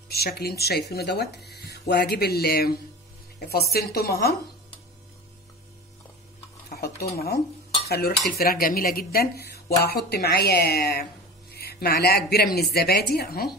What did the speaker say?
بالشكل اللي انتوا شايفينه دوت. وهجيب فصين توم اهو، هحطهم اهو، خلوا ريحه الفراخ جميلة جدا. وهحط معايا معلقه كبيرة من الزبادي اهو.